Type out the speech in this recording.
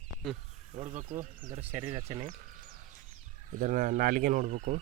ನೋಡಬೇಕು ಇದರ ಶರೀರ ರಚನೆ, ಇದರ ನಾಲಿಗೆ ನೋಡಬೇಕು.